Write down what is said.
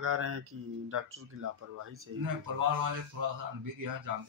लगा रहे हैं कि डॉक्टर की लापरवाही से ही। नहीं, परिवार वाले थोड़ा सा अनभिज्ञ हैं, जानते।